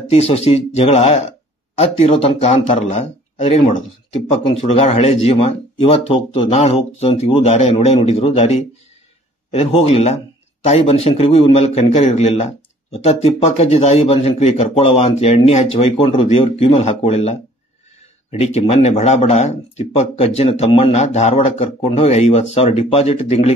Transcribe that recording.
ಅತ್ತಿ ಸೊಸಿ ಜಗಳ ಅತ್ತಿರೋ ತನಕ ಅಂತಾರಲ್ಲ, ಆದ್ರೆ ಏನು ಮಾಡೋದು? ತಿಪ್ಪಕ್ಕೊಂದು ಸುಡುಗಾಡ ಹಳೆ ಜೀವ, ಇವತ್ತು ಹೋಗ್ತದ ನಾಳೆ ಹೋಗ್ತದ ಅಂತ ಇವರು ದಾರಿ ನೋಡೇ ನೋಡಿದ್ರು, ದಾರಿ ಅದೇನು ಹೋಗಲಿಲ್ಲ. ತಾಯಿ ಬನಶಂಕರಿಗೂ ಇವನ್ ಮೇಲೆ ಕನಿಕರ ಇರಲಿಲ್ಲ. ಮತ್ತ ತಿಪ್ಪಕ್ಕಜ್ಜಿ ತಾಯಿ ಬನಶಂಕರಿ ಕರ್ಕೊಳವ ಅಂತ ಎಣ್ಣೆ ಹಚ್ಚಿ ಹೊಯ್ಕೊಂಡ್ರು ದೇವ್ರ ಕಿವಿ ಮೇಲೆ ಹಾಕೊಳ್ಳಿಲ್ಲ. ಅಡಿಕೆ ಮೊನ್ನೆ ಬಡ ಬಡ ತಿಪ್ಪಕ್ಕಜ್ಜನ ತಮ್ಮಣ್ಣ ಧಾರವಾಡ ಕರ್ಕೊಂಡು ಹೋಗಿ 50,000 ಡಿಪಾಸಿಟ್ ತಿಂಗಳಿಗೆ.